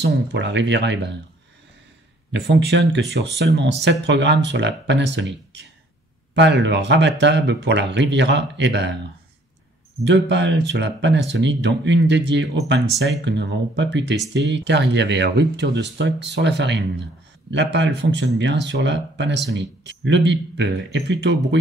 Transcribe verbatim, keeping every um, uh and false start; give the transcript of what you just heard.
Son pour la Riviera Ebar. Ne fonctionne que sur seulement sept programmes sur la Panasonic. Pale rabattable pour la Riviera Ebar. Deux pales sur la Panasonic, dont une dédiée au pain sec que nous n'avons pas pu tester car il y avait rupture de stock sur la farine. La pale fonctionne bien sur la Panasonic. Le bip est plutôt bruyant.